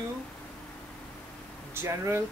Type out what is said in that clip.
General.